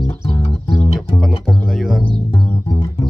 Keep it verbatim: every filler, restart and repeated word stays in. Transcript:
Y ocupando un poco de ayuda.